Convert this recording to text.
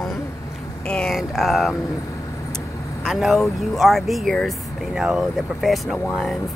And I know you RVers, you know, the professional ones.